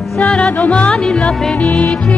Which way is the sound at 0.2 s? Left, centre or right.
Centre.